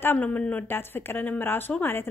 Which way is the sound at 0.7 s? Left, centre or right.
Left.